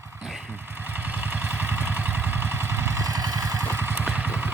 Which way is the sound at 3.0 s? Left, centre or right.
Right.